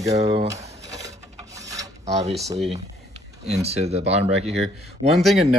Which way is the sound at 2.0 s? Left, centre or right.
Right.